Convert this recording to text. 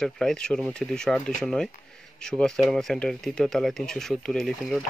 Price. Showroom হচ্ছে 208, 209 Subhash Sarma centre, তৃতীয় তলায়, 370 এলিফেন্ট রোড।